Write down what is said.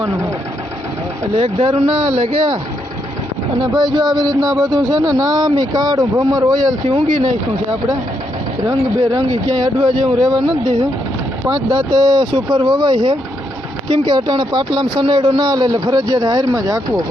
એટલે એક ધારું ના હાલે કે. અને ભાઈ જો આવી રીતના બધું છે ને નામી કાળું ભમર ઓઇલથી ઊંઘી નાખ્યું છે આપણે. રંગ બે રંગી ક્યાંય અડવા જેવું રહેવા નથી દીધું. પાંચ દાંતે સુફર વવાય છે, કેમ કે અટાણે પાટલામાં સનેડો ના હાલે એટલે ફરજિયાત હારમાં જ હાંકવો.